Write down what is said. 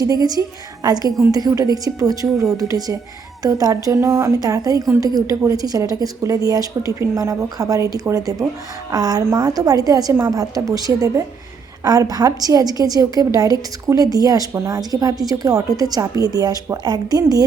দেখেছি, আজকে ঘুম থেকে উঠে দেখছি প্রচুর রোদ উঠেছে। তো তার জন্য আমি তাড়াতাড়ি ঘুম থেকে উঠে পড়েছি। ছেলেটাকে স্কুলে দিয়ে আসবো, টিফিন বানাবো, খাবার রেডি করে দেবো। আর মা তো বাড়িতে আছে, মা ভাতটা বসিয়ে দেবে। আর ভাবছি আজকে যে ওকে ডাইরেক্ট স্কুলে দিয়ে আসবো না, আজকে ভাবছি যে ওকে অটোতে চাপিয়ে দিয়ে আসবো। একদিন দিয়ে।